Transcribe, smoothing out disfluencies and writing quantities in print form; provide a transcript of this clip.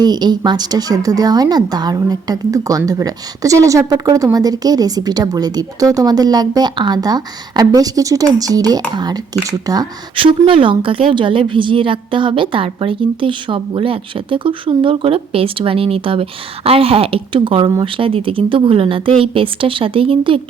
এই মাছটা সেদ্ধ দেওয়া হয় না, দারুণ একটা কিন্তু গন্ধ বেরোয়। তো চলো ঝটপট করে তোমাদেরকে রেসিপিটা বলে দিই। তো তোমাদের লাগবে আদা আর বেশ কিছুটা জিরে আর কিছুটা শুকনো লঙ্কাকে জলে ভিজিয়ে রাখতে হবে। তারপরে কিন্তু এই সবগুলো একসাথে খুব সুন্দর করে পেস্ট বানিয়ে নিতে হবে। আর হ্যাঁ, একটু গরম মশলা দিতে কিন্তু ভুলো না। তো এই পেস্টটার সাথেই কিন্তু একটু